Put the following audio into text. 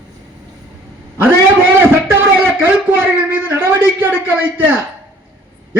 அதே போல சட்டவிரோத கல்குவாரிகள் மீது நடவடிக்கை எடுக்க வைத்த.